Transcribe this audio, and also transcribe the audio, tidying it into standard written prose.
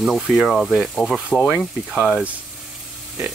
No fear of it overflowing because